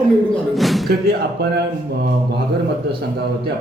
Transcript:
निवडून आलेलो आहे. कधी आपण गुहागर मतदारसंघावरती.